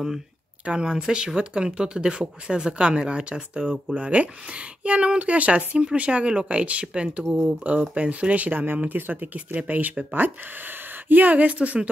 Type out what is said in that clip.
Ca nuanță și văd că îmi tot defocusează camera această culoare. Iar înăuntru e așa, simplu și are loc aici și pentru pensule și da, mi-am întins toate chestiile pe aici pe pat. Iar restul sunt